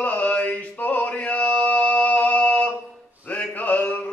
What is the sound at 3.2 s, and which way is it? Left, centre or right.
Mantra, left.